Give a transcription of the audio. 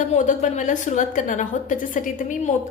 मोदक बनवायला सुरुवात करणार आहोत. त्याच्यासाठी इथे मी